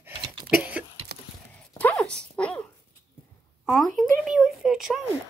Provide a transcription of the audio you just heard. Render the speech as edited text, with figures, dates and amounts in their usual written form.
Thomas, wow. Are you gonna be late for your train?